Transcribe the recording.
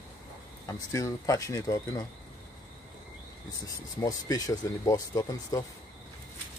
I'm still patching it up, you know. It's more spacious than the bus stop and stuff.